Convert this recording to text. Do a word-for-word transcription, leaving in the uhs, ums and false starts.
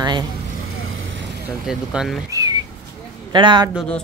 आए, चलते दुकान में। टाटा दो दोस्त।